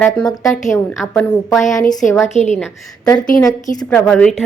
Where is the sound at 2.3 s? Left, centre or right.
Left.